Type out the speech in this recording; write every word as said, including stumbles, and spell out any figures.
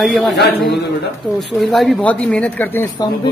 भाई हमारे साथ में, तो सोहेल भाई भी बहुत ही मेहनत करते हैं इस फार्म पे।